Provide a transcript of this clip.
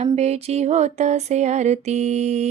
अंबेची होतसे आरती.